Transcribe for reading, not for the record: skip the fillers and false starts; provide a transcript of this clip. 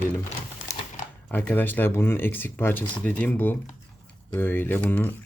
Arkadaşlar, bunun eksik parçası dediğim bu. Böyle bunu.